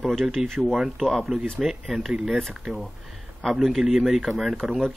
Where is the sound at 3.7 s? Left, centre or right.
Centre.